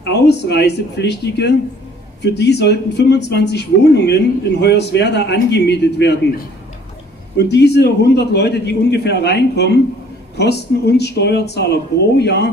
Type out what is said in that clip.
Ausreisepflichtige, für die sollten 25 Wohnungen in Hoyerswerda angemietet werden. Und diese 100 Leute, die ungefähr reinkommen, kosten uns Steuerzahler pro Jahr